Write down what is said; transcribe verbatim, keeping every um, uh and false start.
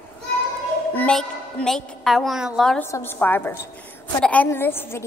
Make, make, I want a lot of subscribers. For the end of this video.